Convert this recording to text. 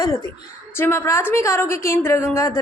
હતી, જેમાં પ્રાથમિક આરોગ્ય કેન્દ્ર ગંગાધર.